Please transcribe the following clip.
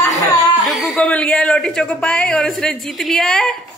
डुग्गू को मिल गया है लोटी चोको पाए और उसने जीत लिया है।